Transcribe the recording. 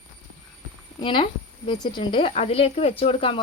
ഇങ്ങനെ വെച്ചിട്ടുണ്ട്. അതിലേക്ക് വെച്ച് കൊടുക്കാൻ.